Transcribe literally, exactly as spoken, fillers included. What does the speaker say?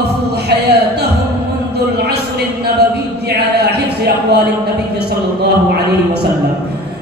حياتهم منذ العصر النبوي على حفظ أقوال النبي صلى الله عليه وسلم.